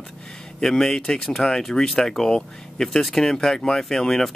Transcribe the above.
It may take some time to reach that goal. If this can impact my family enough